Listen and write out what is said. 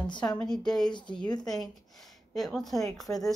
How many days do you think it will take for this